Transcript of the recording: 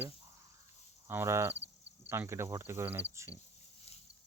আমরা টাঙ্কিটা ভর্তি করে নিচ্ছি।